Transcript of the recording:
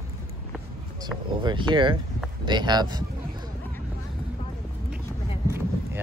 So over here, they have.